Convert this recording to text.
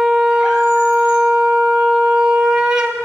(no speech)